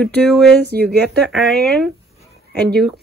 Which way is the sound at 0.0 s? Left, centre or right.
Centre.